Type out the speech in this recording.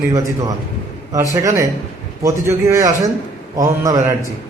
নির্বাচিত হন। আর সেখানে প্রতিযোগী হয়ে আসেন অনন্যা ব্যানার্জি।